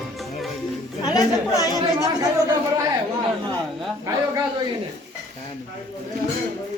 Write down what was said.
હાલો છોકરો, અહીંયા. ગાયો ઘા જોઈએ ને.